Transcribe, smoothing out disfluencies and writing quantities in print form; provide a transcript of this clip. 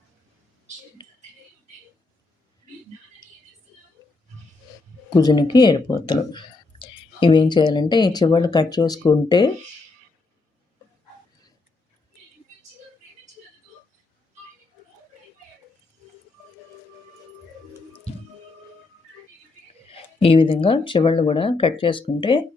కుజునికి ఏడుపోతులు. ఇవేం చేయాలంటే ఈ చివర్లు కట్ చేసుకుంటే ఈ విధంగా చివర్లు కూడా కట్ చేసుకుంటే.